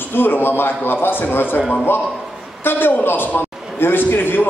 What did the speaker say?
Costura, uma máquina de lavar, você não recebe manual? Cadê o nosso manual? Eu escrevi um.